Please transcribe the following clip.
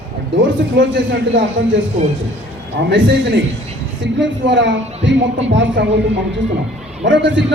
Doors close చేసినట్టుగా అర్థం చేసుకోవచ్చు. ఆ మెసేజ్ని సిగ్నల్స్ ద్వారా టీం మొత్తం పాస్ అవుతూ మనం చూస్తున్నాం. మరొక సిగ్నల్.